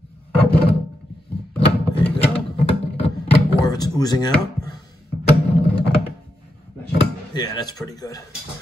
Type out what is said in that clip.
There you go. More of it's oozing out. Yeah, that's pretty good.